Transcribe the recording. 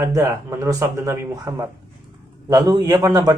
Ada menurut sabda Nabi Muhammad. Lalu ia pernah.